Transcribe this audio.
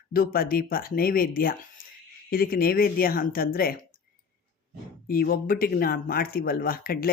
ಧೂಪ ದೀಪ ನೈವೇದ್ಯ. ಇದಕ್ಕೆ ನೈವೇದ್ಯ ಅಂತಂದರೆ ಈ ಒಬ್ಬಟ್ಟಿಗೆ ನಾವು ಮಾಡ್ತೀವಲ್ವ ಕಡಲೆ.